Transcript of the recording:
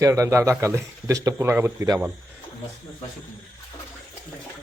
शर्टाने दार टाकायला डिस्टर्ब करू नका बघते ते आम्हाला.